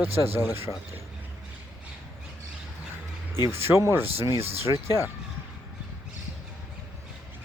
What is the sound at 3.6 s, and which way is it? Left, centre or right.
Speech, right.